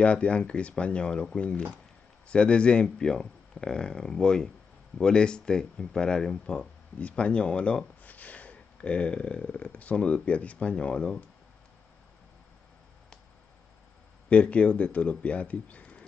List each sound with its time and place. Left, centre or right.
0.0 s speech: left
14.3 s speech: left